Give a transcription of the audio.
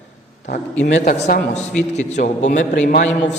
Так? І ми так само свідки цього, бо ми приймаємо.